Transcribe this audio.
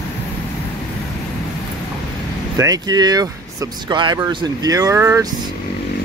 Thank you, subscribers and viewers.